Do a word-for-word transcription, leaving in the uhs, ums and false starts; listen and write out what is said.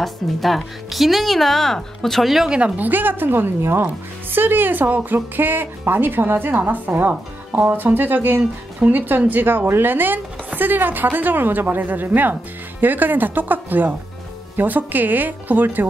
나왔습니다. 기능이나 뭐 전력이나 무게 같은 거는요, 쓰리에서 그렇게 많이 변하진 않았어요. 어, 전체적인 독립전지가 원래는 쓰리랑 다른 점을 먼저 말해드리면 여기까지는 다 똑같고요. 여섯 개의 구 볼트.